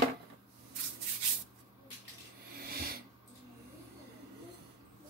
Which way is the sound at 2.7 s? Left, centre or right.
Right.